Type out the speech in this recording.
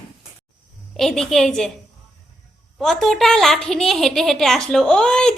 এইদিকে এই যে কতটা লাঠি নিয়ে হেঁটে হেঁটে আসলো ওই।